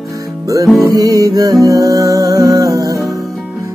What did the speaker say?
बन ही गया।